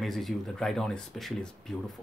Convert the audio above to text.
Amazes you. The dry down especially is beautiful.